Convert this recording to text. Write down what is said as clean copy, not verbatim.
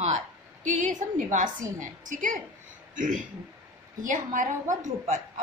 कि ये सब निवासी हैं, ठीक है। ये हमारा हुआ ध्रुपद।